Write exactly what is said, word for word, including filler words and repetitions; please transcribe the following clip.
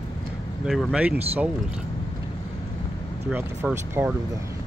They were made and sold throughout the first part of the